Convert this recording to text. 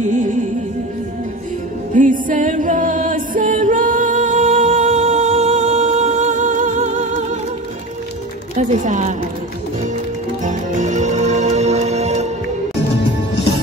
Que sera, sera。多謝晒。